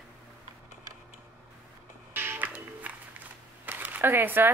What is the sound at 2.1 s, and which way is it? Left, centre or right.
Music, right.